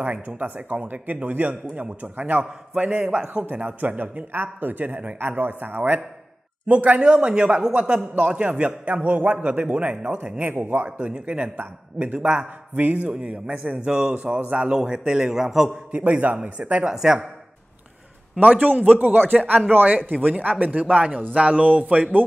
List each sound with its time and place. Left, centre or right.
0.0 s a man's voice: right
3.5 s a man's voice: right
7.0 s a man's voice: centre
10.5 s a man's voice: right
11.0 s a man's voice: right
12.7 s a man's voice: right; by 15.7 s centre
16.1 s a man's voice: right
16.8 s speech: centre
18.4 s a man's voice: right